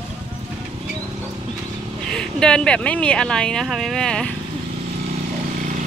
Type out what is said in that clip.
เดินแบบไม่มีอะไรนะคะแม่